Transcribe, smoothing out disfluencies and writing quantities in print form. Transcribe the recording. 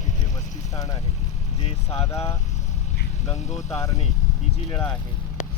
तिथे वसतिस्थान आहे, जे साधा गंगोतारणे ही जी लीळा आहे.